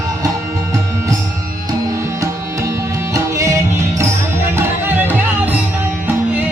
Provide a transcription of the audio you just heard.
केली पूजन करण्या.